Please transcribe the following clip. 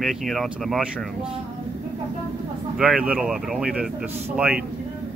Making it onto the mushrooms. Very little of it, only the slight.